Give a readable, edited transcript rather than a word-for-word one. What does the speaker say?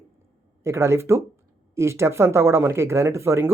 ఇక్కడ లిఫ్టు, ఈ స్టెప్స్ అంతా కూడా మనకి గ్రానైట్ ఫ్లోరింగ్.